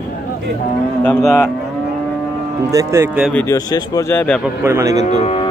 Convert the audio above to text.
আমরা দেখতে দেখতে ভিডিও শেষ পর্যায়ে ব্যাপক পরিমাণে কিন্তু।